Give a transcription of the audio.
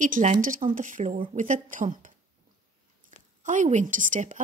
It landed on the floor with a thump. I went to step